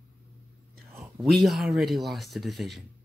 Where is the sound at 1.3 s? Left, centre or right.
Centre.